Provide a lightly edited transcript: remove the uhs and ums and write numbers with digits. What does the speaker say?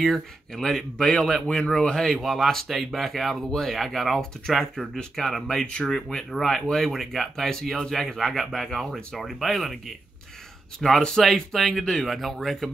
Here and let it bale that windrow of hay while I stayed back out of the way. I got off the tractor, just kind of made sure it went the right way. When it got past the yellow jackets, I got back on and started baling again. It's not a safe thing to do. I don't recommend.